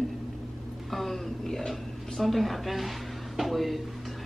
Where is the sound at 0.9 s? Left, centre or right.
Centre.